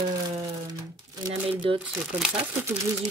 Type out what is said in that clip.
Enamel Dots comme ça. Il faut que je les